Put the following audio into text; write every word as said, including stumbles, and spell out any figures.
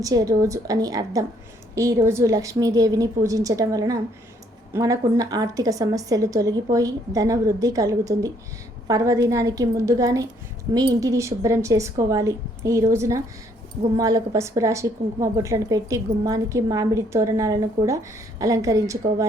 రోజు అని అర్థం. ఈరోజు లక్ష్మీదేవిని పూజించటం వలన మనకున్న ఆర్థిక సమస్యలు తొలగిపోయి ధన వృద్ధి కలుగుతుంది. పర్వదినానికి ముందుగానే మీ ఇంటిని శుభ్రం చేసుకోవాలి. ఈ రోజున గుమ్మాలకు పసుపు రాసి కుంకుమ బొట్లను పెట్టి గుమ్మానికి మామిడి తోరణాలను కూడా అలంకరించుకోవాలి.